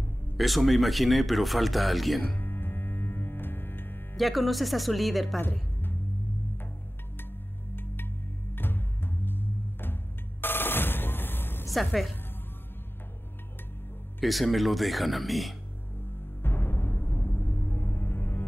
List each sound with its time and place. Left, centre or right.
0.4 s speech: centre
2.2 s music: left
4.2 s speech: centre
5.4 s music: left
7.7 s music: left
10.4 s telephone bell ringing: left
11.7 s speech: centre
14.2 s speech: centre
16.4 s music: left